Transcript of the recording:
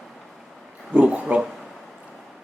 รู้ครบ